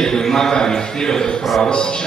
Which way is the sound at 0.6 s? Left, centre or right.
Left.